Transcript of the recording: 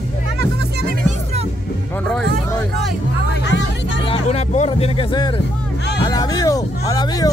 Mamá, ¿cómo se llama el ministro? Monroy, Monroy. Una porra tiene que ser. A la bio, a la bio.